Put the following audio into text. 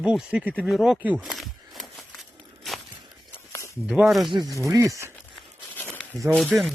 Був стільки тобі років. Два рази в ліс за один.